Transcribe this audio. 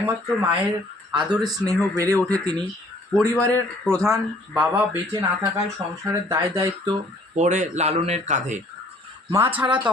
একমাত্র মায়ের আদরে স্নেহ বেড়ে ওঠে তিনি। পরিবারের প্রধান বাবা বেঁচে না থাকায় সংসারের দায় দায়িত্ব পড়ে লালনের কাঁধে। মা ছাড়া।